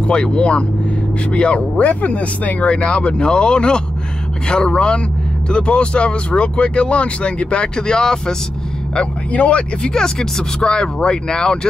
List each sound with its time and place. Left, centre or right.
0.0 s speech: left
2.6 s speech: left
9.3 s speech: left
9.9 s speech: centre